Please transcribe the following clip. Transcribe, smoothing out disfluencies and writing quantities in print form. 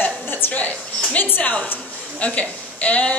That's right. Mid-South. Okay.